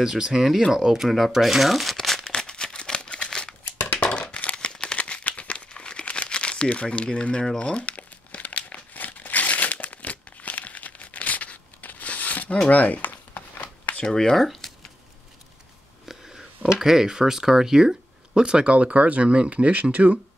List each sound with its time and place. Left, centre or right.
0.0 s speech: centre
1.0 s speech: centre
2.3 s a sound: centre
3.3 s crumpling: centre
3.9 s a sound: left
4.9 s crumpling: left
14.1 s speech: centre
16.1 s speech: centre; by 20.2 s right